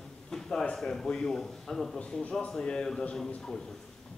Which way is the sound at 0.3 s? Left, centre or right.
Centre.